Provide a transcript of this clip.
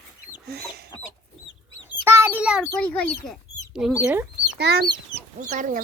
தாடியில் ஒரு பொறி கோழிக்கு. எங்கே? தான் பாருங்க.